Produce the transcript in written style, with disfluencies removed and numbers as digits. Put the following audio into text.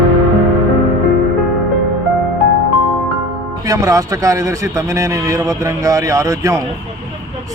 CPM రాష్ట్ర కార్యదర్శి తమ్మినేని వీరభద్రం గారి ఆరోగ్యం.